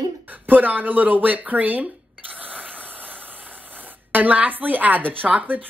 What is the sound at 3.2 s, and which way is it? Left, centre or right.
Speech, right.